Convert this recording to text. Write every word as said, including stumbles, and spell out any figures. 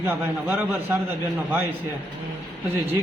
જીગાભાઈના, બરાબર, શારદાબેનનો ભાઈ છે. પછી.